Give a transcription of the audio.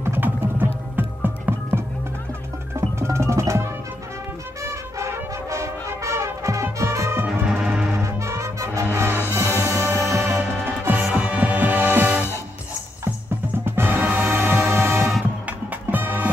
(no speech)